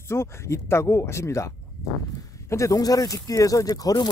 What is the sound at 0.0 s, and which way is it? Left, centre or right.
Speech, left.